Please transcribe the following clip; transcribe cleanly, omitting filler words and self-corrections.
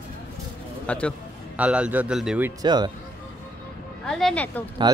સાચું? હાલ હાલ, જો જલ્દી ઉઠ છે હવે. હાલે ને તો.